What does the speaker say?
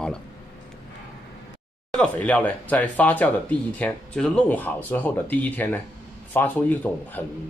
了。这个肥料呢，在发酵的第一天，就是弄好之后的第一天呢，发出一种很